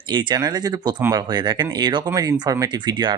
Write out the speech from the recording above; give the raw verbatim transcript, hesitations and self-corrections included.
এই চ্যানেলে যদি প্রথমবার হয়ে থাকেন, এই রকমের ইনফরমেটিভ ভিডিও।